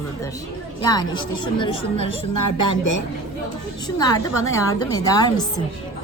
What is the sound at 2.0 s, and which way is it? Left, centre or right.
Speech, left.